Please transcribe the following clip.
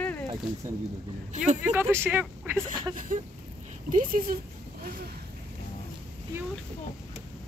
I can send you the video. You got to share with us. This is beautiful.